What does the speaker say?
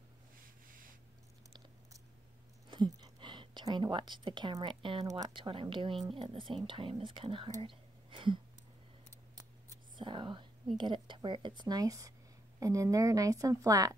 Trying to watch the camera and watch what I'm doing at the same time is kind of hard. So we get it to where it's nice and in there, nice and flat.